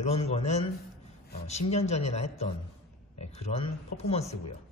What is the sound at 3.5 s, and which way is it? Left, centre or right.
Speech, left.